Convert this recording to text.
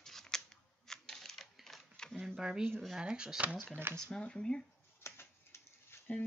And Barbie, ooh, that actually smells good. I can smell it from here. And